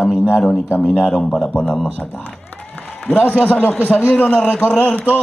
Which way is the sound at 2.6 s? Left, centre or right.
Left.